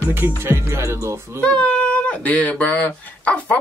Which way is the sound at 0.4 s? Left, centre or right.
Right.